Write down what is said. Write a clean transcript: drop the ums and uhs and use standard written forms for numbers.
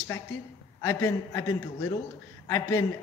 Respected. I've been belittled. I've been